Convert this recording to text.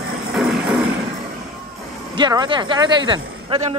Get it right there. Right there, Ethan. Right there.